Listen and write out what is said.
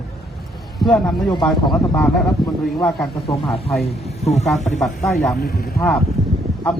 เพื่อนำนโยบายของรัฐบาลและรัฐมนตรีว่าการกระทรวงมหาดไทยสู่การปฏิบัติได้อย่างมีประสิทธิภาพ